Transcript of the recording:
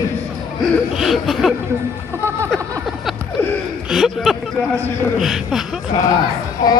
めちゃくちゃ走る。さあ。